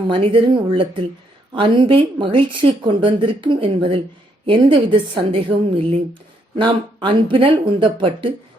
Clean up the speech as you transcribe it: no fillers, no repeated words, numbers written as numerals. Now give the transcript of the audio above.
மனிதரின் உள்ளத்தில் அன்பே மகிழ்ச்சியை கொண்டு வந்திருக்கும் என்பதில் எந்தவித சந்தேகமும் இல்லை. நாம் அன்பினால் உந்தப்பட்டு